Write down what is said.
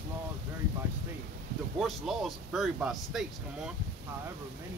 Laws vary by state. Divorce laws vary by states. Come on. However, many